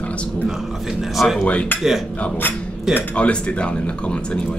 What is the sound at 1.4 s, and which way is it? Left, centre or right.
Speech, left.